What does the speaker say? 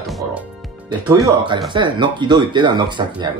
ところ。で、というはわかりません。軒どいっていうのは軒先にある。